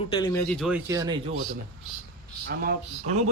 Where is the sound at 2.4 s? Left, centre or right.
Right.